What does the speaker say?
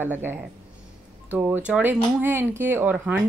लगा है। तो चौड़े मुंह हैं इनके और।